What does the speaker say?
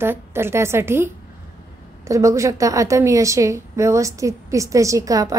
तर त्यासाठी तर बघू शकता आता मी असे व्यवस्थित पिस्त्याचे काप.